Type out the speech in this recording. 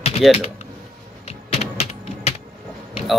ये लो।